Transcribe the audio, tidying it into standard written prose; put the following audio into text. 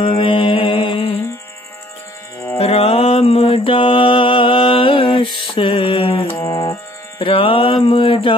Ramdas Ramdas.